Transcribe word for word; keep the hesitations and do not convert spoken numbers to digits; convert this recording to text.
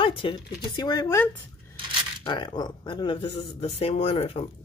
To. Did you see where it went? All right, well, I don't know if this is the same one or if I'm